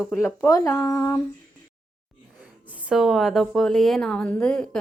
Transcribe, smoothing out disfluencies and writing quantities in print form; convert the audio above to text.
போகலாம். ஸோ அதை போலயே நான் வந்து.